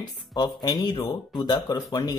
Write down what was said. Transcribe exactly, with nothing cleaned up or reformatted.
Of any row to the corresponding.